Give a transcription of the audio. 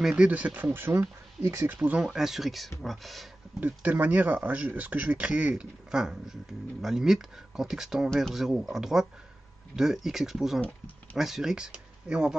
M'aider de cette fonction x exposant 1 sur x. Voilà. De telle manière à ce que je vais créer, enfin, la limite, quand x tend vers 0 à droite, de x exposant 1 sur x, et on va voir.